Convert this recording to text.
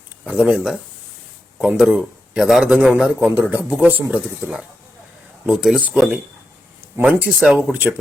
అర్థమైందా? కొందరు యథార్థంగా ఉన్నారు, కొందరు డబ్బు కోసం బ్రతుకుతున్నారు. నువ్వు తెలుసుకొని మంచి సేవకుడు చెప్పిన.